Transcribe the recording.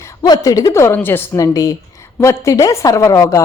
ఒత్తిడికి దూరం చేస్తుందండి. ఒత్తిడే సర్వరోగాలు.